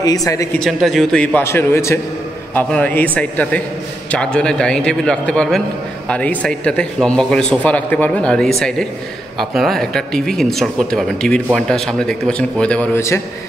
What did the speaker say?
এই সাইডে কিচেনটা যেহেতু এই পাশে রয়েছে, আপনারা এই সাইডটাতে চারজনের ডাইনিং টেবিল রাখতে পারবেন, আর এই সাইডটাতে লম্বা করে সোফা রাখতে পারবেন, আর এই সাইডে আপনারা একটা টিভি ইনস্টল করতে পারবেন। টিভির পয়েন্টটা সামনে দেখতে পাচ্ছেন করে দেওয়া রয়েছে।